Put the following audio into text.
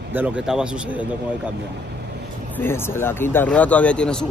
De lo que estaba sucediendo con el camión. Fíjense, la quinta rueda todavía tiene su